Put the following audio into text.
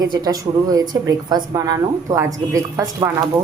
যেটা শুরু হয়েছে ব্রেকফাস্ট বানানো। তো আজকে ব্রেকফাস্ট বানাবো।